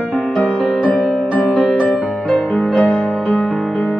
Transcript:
(no speech)